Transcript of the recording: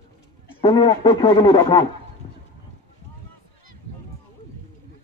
Tuni peit shuwa kine dohkha.